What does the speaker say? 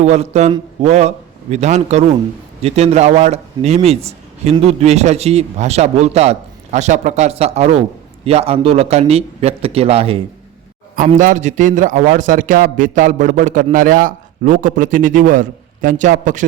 वर्तन व विधान करून जितेंद्र आव्हाड नेहमीच हिंदू द्वेषाची भाषा बोलतात, अशा प्रकारचा आरोप या आंदोलकांनी व्यक्त केला आहे. आमदार जितेंद्र आव्हाडसारख्या बेताल बडबड करणाऱ्या लोकप्रतिनिधीवर त्यांच्या पक्ष.